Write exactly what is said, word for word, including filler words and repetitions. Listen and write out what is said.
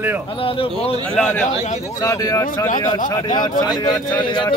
अल्लाह लियो, साढ़े आठ साढ़े आठ साढ़े आठ साढ़े आठ साढ़े आठ।